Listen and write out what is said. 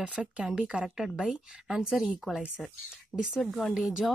Effect can be corrected by answer equalizer. Disadvantage.